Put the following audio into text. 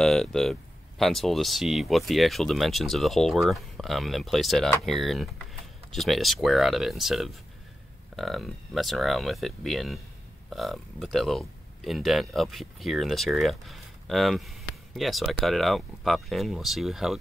The pencil to see what the actual dimensions of the hole were, and then placed that on here and just made a square out of it instead of messing around with it being with that little indent up here in this area. Yeah, so I cut it out, pop it in, we'll see how it